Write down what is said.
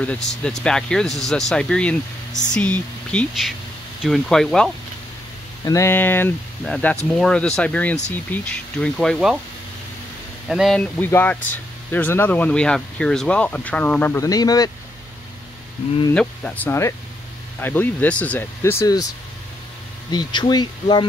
That's back here. This is a Siberian Sea Peach, doing quite well. And then that's more of the Siberian Sea Peach, doing quite well. And then we got, there's another one that we have here as well. I'm trying to remember the name of it. Nope, that's not it. I believe this is it. This is the Chui Lum.